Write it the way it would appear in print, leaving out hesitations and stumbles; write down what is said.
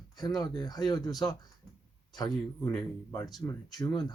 행하게 하여 주사 자기 은혜의 말씀을.